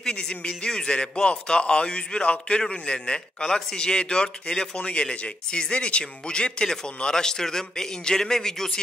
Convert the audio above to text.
Hepinizin bildiği üzere bu hafta A101 aktüel ürünlerine Galaxy J4 telefonu gelecek. Sizler için bu cep telefonunu araştırdım ve inceleme videosu.